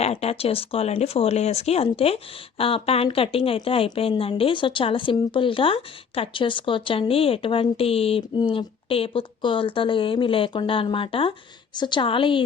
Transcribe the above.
Attach చేసుకోవాలండి 4 లేయర్స్కి. అంతే, pant cutting అయితే అయిపోయిందండి. సో చాలా సింపుల్గా కట్ చేసుకోవచ్చండి, ఎటువంటి టేపు కొలతలు ఏమీ లేకుండా అనమాట. సో చాలా.